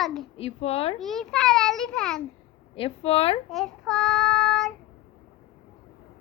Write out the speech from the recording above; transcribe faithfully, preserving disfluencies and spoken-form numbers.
E for? E for elephant. F for? F for.